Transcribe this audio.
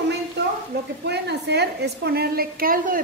Momento lo que pueden hacer es ponerle caldo de